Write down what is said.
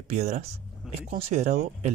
Piedras es considerado el